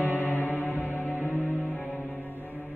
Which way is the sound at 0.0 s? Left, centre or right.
Left.